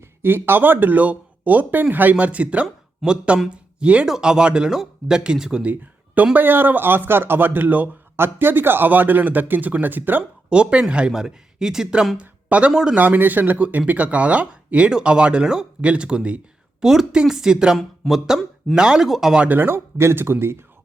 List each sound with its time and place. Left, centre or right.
0.2 s speech: right
3.0 s speech: centre
3.5 s speech: centre
5.6 s a sound: right
6.3 s speech: right
10.5 s speech: centre
12.1 s speech: right
12.7 s speech: centre
13.0 s speech: right
16.8 s speech: centre
17.7 s speech: centre
18.7 s speech: centre
19.5 s speech: right